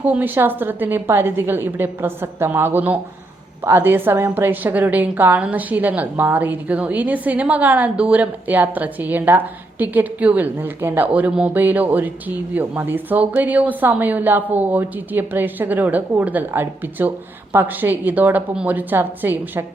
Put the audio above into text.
ഭൂമിശാസ്ത്രത്തിന്റെയും പരിധികൾ ഇവിടെ പ്രസക്തമാകുന്നു. അതേസമയം പ്രേക്ഷകരുടെയും കാണുന്ന ശീലങ്ങൾ മാറിയിരിക്കുന്നു. ഇനി സിനിമ കാണാൻ ദൂരം യാത്ര ചെയ്യേണ്ട, ടിക്കറ്റ് ക്യൂവിൽ നിൽക്കേണ്ട. ഒരു മൊബൈലോ ഒരു ടിവിയോ മതി. സൗകര്യവും സമയവും ലാഭവും OTTയെ പ്രേക്ഷകരോട് കൂടുതൽ അടുപ്പിച്ചു. പക്ഷേ ഇതോടൊപ്പം ഒരു ചർച്ചയും.